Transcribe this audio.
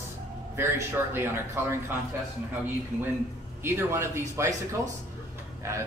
Very shortly on our coloring contest and how you can win either one of these bicycles.